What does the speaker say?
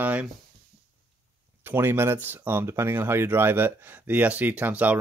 Time, 20 minutes, depending on how you drive it. The ESC temps out.